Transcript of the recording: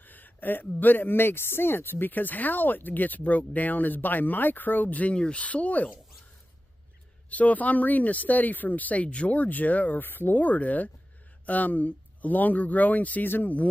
But it makes sense because how it gets broke down is by microbes in your soil. So if I'm reading a study from, say, Georgia or Florida, longer growing season,